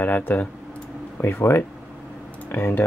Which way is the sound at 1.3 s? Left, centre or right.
Left.